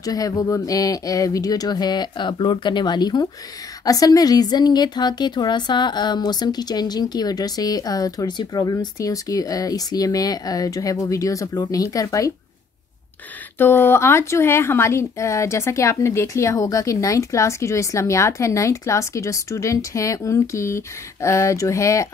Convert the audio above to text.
जो है वो मैं वीडियो जो है अपलोड करने वाली हूँ। असल में रीज़न ये था कि थोड़ा सा मौसम की चेंजिंग की वजह से थोड़ी सी प्रॉब्लम्स थी उसकी, इसलिए मैं जो है वो वीडियोस अपलोड नहीं कर पाई। तो आज जो है हमारी, जैसा कि आपने देख लिया होगा कि 9th class की जो इस्लामियात है, 9th class के जो स्टूडेंट हैं उनकी जो है।